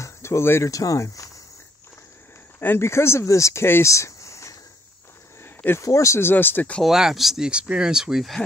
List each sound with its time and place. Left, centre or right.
0.0 s a sound: left
0.7 s speech: left
2.6 s speech: left
3.6 s speech: left
3.9 s a sound: left
5.4 s a sound: left
5.8 s speech: left
6.2 s speech: left
6.8 s speech: centre